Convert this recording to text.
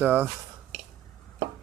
Stuff.